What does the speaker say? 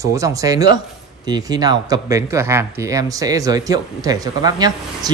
Số dòng xe nữa thì khi nào cập bến cửa hàng thì em sẽ giới thiệu cụ thể cho các bác nhé.